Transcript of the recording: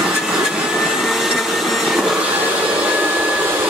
(no speech)